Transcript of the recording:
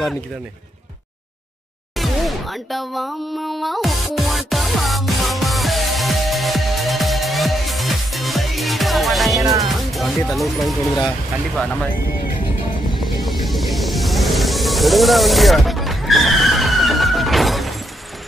நிற்கிதானே. வண்டியை தள்ள விட்டுறாங்கன்னு தோணுதுடா. கண்டிப்பா நம்ம எடுங்கடா வண்டியா.